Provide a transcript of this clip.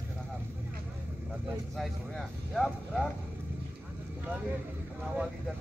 Istirahat. Latihan selesai seluruhnya. Siap, gerak. Kembali mengawali dan.